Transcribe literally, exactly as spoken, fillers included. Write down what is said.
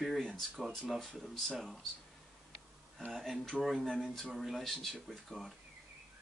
Experience God's love for themselves uh, and drawing them into a relationship with God.